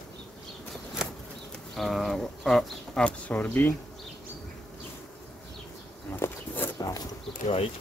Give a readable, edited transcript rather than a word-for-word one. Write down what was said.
absorbi. Am făcut eu aici.